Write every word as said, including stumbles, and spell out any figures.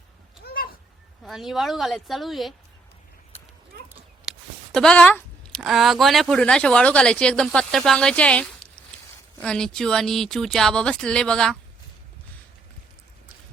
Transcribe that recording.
आणि वाळू घालायचं चालू आहे. तर बघा, अं, गोण्या फोडून अशा वाळू घालायची, एकदम पातळ पांगायचे आहे. आणि चिव आणि चिवचे आबा बसलेले बघा.